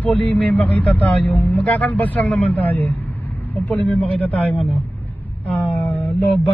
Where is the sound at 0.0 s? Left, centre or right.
Left.